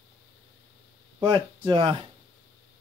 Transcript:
But